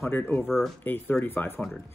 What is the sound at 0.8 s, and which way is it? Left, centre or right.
Speech, left.